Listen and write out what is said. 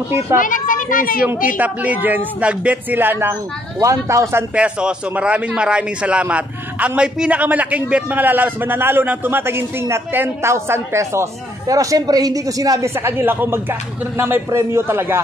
Tita, since yung Titap Legends, nag-bet sila ng 1,000 pesos. So maraming maraming salamat. Ang may pinakamalaking bet, mga lalabs, mananalo ng tumataginting na 10,000 pesos. Pero syempre, hindi ko sinabi sa kanila kung na may premyo talaga.